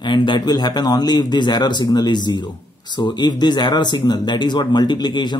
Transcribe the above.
And that will happen only if this error signal is 0. So if this error signal, that is what multiplication